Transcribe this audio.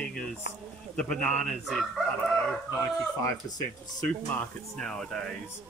As the bananas in, I don't know, 95% of supermarkets nowadays.